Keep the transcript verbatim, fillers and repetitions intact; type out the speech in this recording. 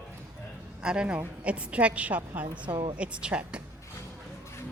I don't know. It's Trek shop, hon. So it's Trek.